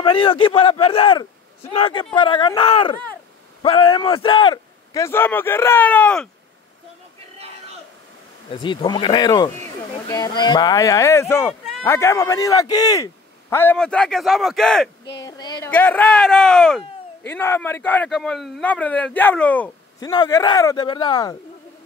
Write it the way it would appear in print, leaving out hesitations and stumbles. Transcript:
Venido aquí para perder, sino que para ganar, para demostrar que somos guerreros. Somos guerreros. Sí, somos guerreros. Somos guerreros. Vaya eso. ¿A qué hemos venido aquí? A demostrar que somos ¿qué? Guerreros. ¡Guerreros! Y no maricones como el nombre del diablo, sino guerreros de verdad.